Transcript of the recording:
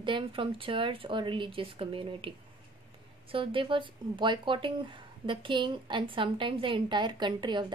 Them from church or religious community. So they was boycotting the king and sometimes the entire country of